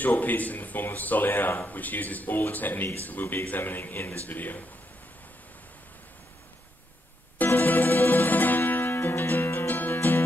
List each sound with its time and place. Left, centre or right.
0.0 s speech: left
7.4 s music: left